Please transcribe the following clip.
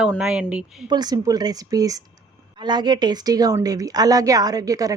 ఉన్నాయండి. Simple simple recipes, అలాగే టేస్టీగా ఉండేవి, అలాగే ఆరోగ్యకరంగా.